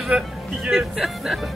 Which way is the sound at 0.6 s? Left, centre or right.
Centre.